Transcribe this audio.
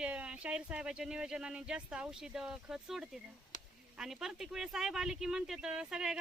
शाहीर साहेबाच्या नियोजनाने जास्त औषध खत सोडते आणि प्रत्येक वेळेस साहेब आले की म्हणते तर सगळ्या.